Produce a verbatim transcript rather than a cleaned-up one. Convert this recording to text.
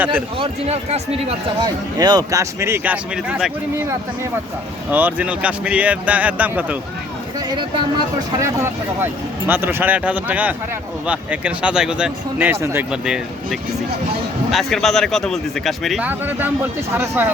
জাতের? অরিজিনাল কাশ্মীরি বাচ্চা ভাই। এও কাশ্মীরি, কাশ্মীরি তো দেখ। কাশ্মীরি মেয়ে বাচ্চা, মেয়ে বাচ্চা। অরিজিনাল কাশ্মীরি। এর দা- এর দাম কত? এটা এটার দাম মাত্র সাড়ে আট হাজার টাকা ভাই। মাত্র সাড়ে আট হাজার টাকা। ও বাহ, একেবারে সাজায় গোজায় নিয়ে এসেছেন তো একবার দে- দেখতেছি। আজকের বাজারে কত বলতেছে কাশ্মীরি? বাজারের দাম বলছে সাড়ে ছয়।